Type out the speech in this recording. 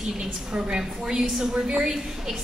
Evening's program for you. So we're very excited.